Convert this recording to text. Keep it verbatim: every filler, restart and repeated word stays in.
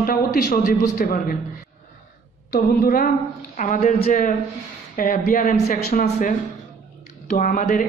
অতি সহজে বুঝতে পারবেন। তো বন্ধুরা, আমাদের যে বিআরএম সেকশন আছে, তো আমাদের।